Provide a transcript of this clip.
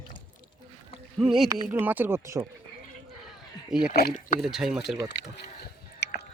এই তো এইগুলো মাছের গর্ত সব। এই একটা, এগুলো ঝাই মাছের গর্ত।